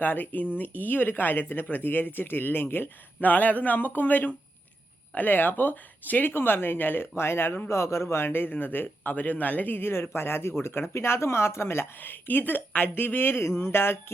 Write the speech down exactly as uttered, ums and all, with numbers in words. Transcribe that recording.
ഇന്ന് ഈ ഒരു കാര്യത്തിന് പ്രതികരിച്ചിട്ടില്ലെങ്കിൽ നാളെ അത് നമുക്കും വരും, അല്ലേ? അപ്പോൾ ശരിക്കും പറഞ്ഞു കഴിഞ്ഞാൽ വയനാടൻ ബ്ലോഗർ വേണ്ടിയിരുന്നത് അവർ നല്ല രീതിയിലൊരു പരാതി കൊടുക്കണം. പിന്നെ അത് മാത്രമല്ല, ഇത് അടിവേര് ഉണ്ടാക്കി.